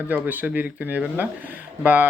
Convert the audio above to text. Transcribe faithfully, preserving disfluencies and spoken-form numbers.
অবশ্যই বিরক্ত নেবেন না বা।